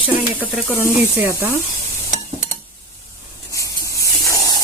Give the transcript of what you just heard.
मिश्रण एकत्र करून घ्यायचे आता.